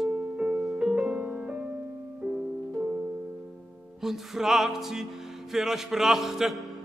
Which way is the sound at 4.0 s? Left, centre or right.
Centre.